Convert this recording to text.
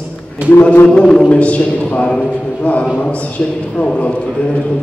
დიდი მადლობა, ნუ მე შეკითხვა არ მექნება, არ მაქვს შეკითხვა, უბრალოდ კიდევ ერთხელ.